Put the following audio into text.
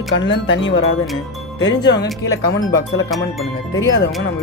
கண்ணுல தண்ணி வராதுன்னு தெரிஞ்சவங்க கீழே கமெண்ட் பாக்ஸில் கமெண்ட் பண்ணுங்க. தெரியாதவங்க நம்ம.